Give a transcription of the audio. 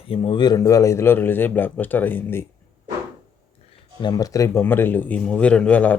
ఈ movie 2005లో release అయ్యి block buster అయ్యింది. నెంబర్ 3 బొమ్మరిల్లు. ఈ మూవీ 2006.